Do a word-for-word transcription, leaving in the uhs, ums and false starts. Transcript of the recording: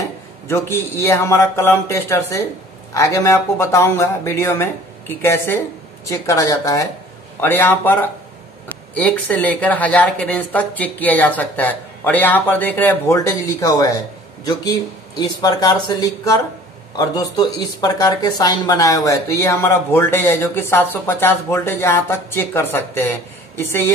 जो कि ये हमारा क्लम्प टेस्टर से आगे मैं आपको बताऊंगा वीडियो में कि कैसे चेक करा जाता है। और यहाँ पर एक से लेकर हजार के रेंज तक चेक किया जा सकता है। और यहाँ पर देख रहे हैं वोल्टेज लिखा हुआ है, जो कि इस प्रकार से लिखकर और दोस्तों इस प्रकार के साइन बनाया हुआ है। तो ये हमारा वोल्टेज है जो कि सात सौ पचास वोल्टेज यहाँ तक चेक कर सकते हैं। इससे ये।